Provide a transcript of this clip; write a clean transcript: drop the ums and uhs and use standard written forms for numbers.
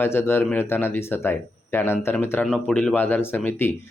दर मिळताना दिसत आहे. त्यानंतर मित्रांनो, पुढील बाजार समिती.